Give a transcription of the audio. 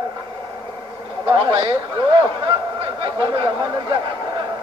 رفع إيه؟